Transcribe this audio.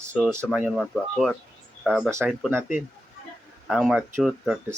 So samahan niyo naman po ako at basahin po natin ang Matthew.